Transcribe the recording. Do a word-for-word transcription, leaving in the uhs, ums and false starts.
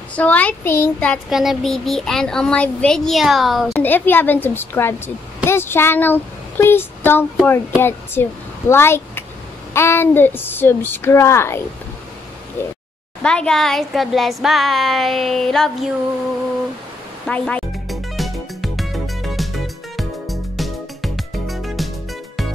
So I think that's gonna be the end of my video. And if you haven't subscribed to this channel, please don't forget to like and subscribe. Bye guys. God bless. Bye. Love you. Bye. Bye.